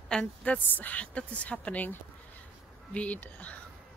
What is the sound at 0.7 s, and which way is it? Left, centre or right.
Speech, left.